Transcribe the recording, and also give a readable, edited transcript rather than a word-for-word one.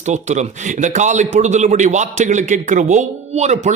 ஸ்தோத்திரம். இந்த காலை பொழுதில் உம்முடைய வார்த்தைகளை கேட்கிற ஒவ்வொரு.